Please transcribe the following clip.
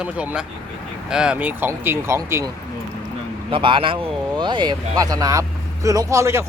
ท่านผู้ชมนะ เออมีของจริงของจริง นะป๋านะโอ้ยวาสนาคือหลวงพ่อเลยจะ